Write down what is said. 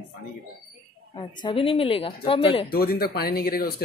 पानी गिर रहा है। अच्छा, अभी नहीं मिलेगा? कब मिले? 2 दिन तक पानी नहीं गिरेगा उसके।